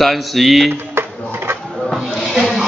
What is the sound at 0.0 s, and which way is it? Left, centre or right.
Speech, centre.